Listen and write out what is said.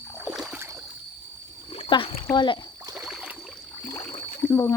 ปะพอแหละ บ่